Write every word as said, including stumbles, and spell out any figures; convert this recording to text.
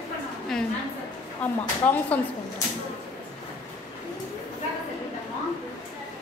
ம் ஆமாம், wrong sums பண்ணுறோம்.